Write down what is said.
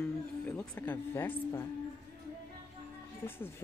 It looks like a Vespa. This is